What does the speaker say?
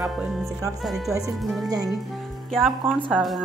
आपको इनमें से काफ़ी सारी चॉइसेस भी मिल जाएंगी कि आप कौन सा।